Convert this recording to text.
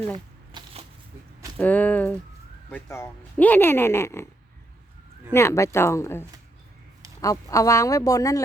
เลย เออ ใบตอง เนี่ย เนี่ย ใบตอง เออ เอาวางไว้บนนั้น